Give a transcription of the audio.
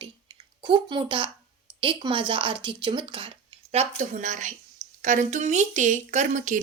खूप मोठा एक माझा आर्थिक चमत्कार प्राप्त होणार आहे, कारण तुम्ही ते कर्म केले.